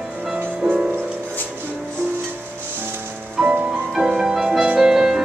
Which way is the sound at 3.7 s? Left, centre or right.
Centre.